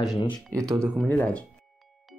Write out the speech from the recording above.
A gente e toda a comunidade.